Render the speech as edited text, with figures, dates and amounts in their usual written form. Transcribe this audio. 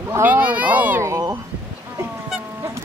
Oh.